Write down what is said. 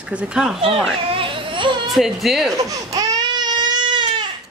Because it's kind of hard to do.